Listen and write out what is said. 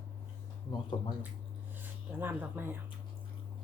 น้องสมมาอยู่ ตัวน้ำดอกไม้